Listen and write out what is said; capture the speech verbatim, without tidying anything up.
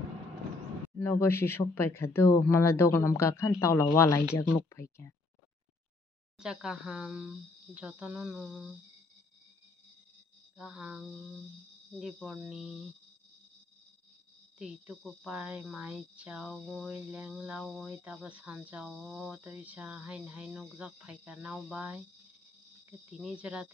Nogo si sokpaikha do mala doglam kakhan tawla walaijak nukphaikha. Kaham jotono no ang diporni tui tukupai mai chawui lenglaui tabuk sanjao teisa haino hai nukjak phaika nokbai tini jora.